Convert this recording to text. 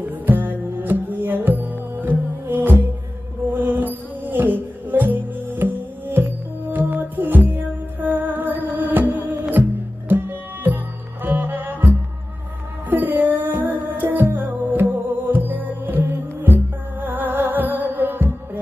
กันเพียง นี้ บุญที่ไม่มี พอเทียมทาน รักเจ้า นั้นปาน